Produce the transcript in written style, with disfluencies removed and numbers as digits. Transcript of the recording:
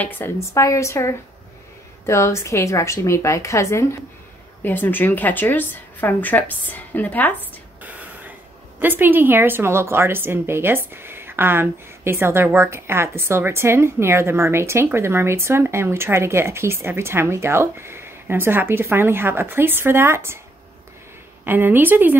That inspires her. Those K's were actually made by a cousin. We have some dream catchers from trips in the past. This painting here is from a local artist in Vegas. They sell their work at the Silverton near the Mermaid Tank where the mermaids swim, and we try to get a piece every time we go. And I'm so happy to finally have a place for that. And then these are these